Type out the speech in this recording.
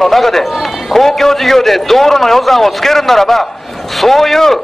の中で公共事業で道路の予算をつけるならば、そういう。